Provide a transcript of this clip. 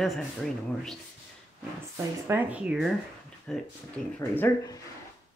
Does have three doors. Got space back here to put the deep freezer.